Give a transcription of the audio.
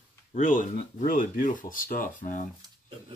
Really, really beautiful stuff, man.